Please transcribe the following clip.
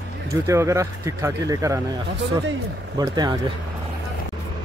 जूते वगैरह ठीक ठाक ही लेकर आना है यार। सो बढ़ते हैं आगे।